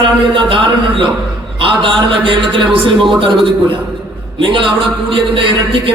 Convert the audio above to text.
എന്ന ധാരണ ഉണ്ടല്ലോ, ആ ധാരണ കേരളത്തിലെ മുസ്ലിം ഉമ്മത്ത് അനുവദിക്കൂല. നിങ്ങൾ അവിടെ കൂടിയതിന്റെ ഇരട്ടിക്ക്.